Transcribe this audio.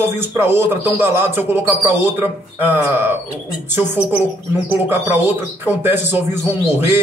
Ovinhos para outra, tão galados, se eu colocar para outra, se eu for não colocar para outra, o que acontece? Os ovinhos vão morrer.